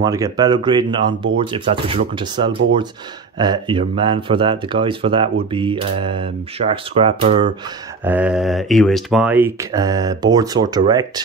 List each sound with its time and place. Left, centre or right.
0.0 s speech: centre
8.0 s speech: centre